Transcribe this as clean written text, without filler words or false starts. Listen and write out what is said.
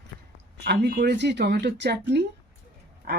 আমি করেছি টমেটোর চাটনি।